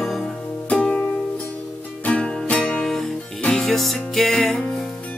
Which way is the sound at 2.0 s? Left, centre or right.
Centre.